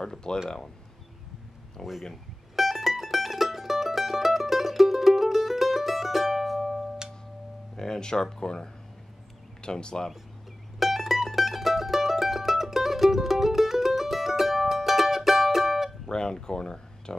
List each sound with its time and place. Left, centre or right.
0.0 s speech: centre
1.8 s speech: centre
2.5 s mandolin: centre
7.7 s speech: centre
10.8 s mandolin: centre
16.1 s a sound: centre